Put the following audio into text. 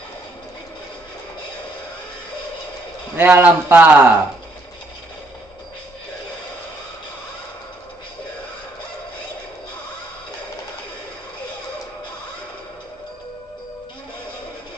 Déjala en paz.